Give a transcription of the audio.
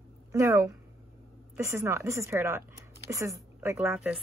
No, this is not. This is peridot. This is like lapis.